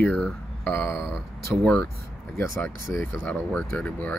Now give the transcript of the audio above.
Here to work. I guess I could say it because I don't work there anymore.